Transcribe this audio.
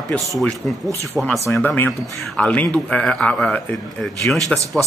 Pessoas com curso de formação em andamento, diante da situação.